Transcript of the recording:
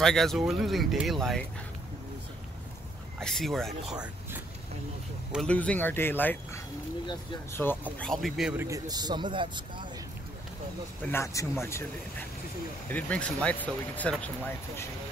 All right, guys, well, we're losing daylight. I see where I parked. We're losing our daylight, so I'll probably be able to get some of that sky, but not too much of it. I did bring some lights though. We could set up some lights and shoot.